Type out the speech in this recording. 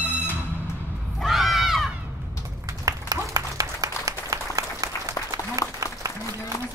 はい、会場の皆